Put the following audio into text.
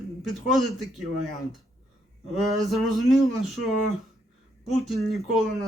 Підходить такий варіант. Зрозуміло, що Путін ніколи не